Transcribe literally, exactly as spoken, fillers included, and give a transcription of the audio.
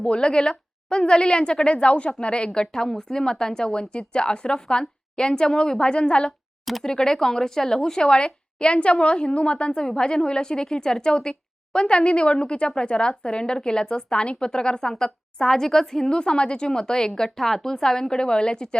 बोललं गेलं, पण जलील यांच्याकडे जाऊ शकणारे एक गठ्ठा मुस्लिम मतांच्या वंचितच्या अशरफ खान यांच्यामुळे विभाजन झालं. दुसरीकडे काँग्रेसच्या लहू शेवाळे यांच्यामुळे हिंदू मतांचं विभाजन होईल अशी देखील चर्चा होती, पण त्यांनी निवडणुकीच्या प्रचारात सरेंडर केल्याचं स्थानिक पत्रकार सांगतात. साहजिकच हिंदू समाजाची मतं एक गठ्ठा अतुल सावेंकडे वळल्याची.